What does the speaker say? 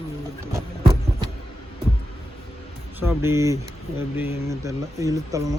So அப்படி எப்படி என்ன தெரில, இழுத்தள்ளணும்.